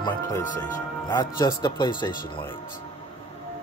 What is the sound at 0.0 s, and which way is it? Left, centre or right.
Speech, centre.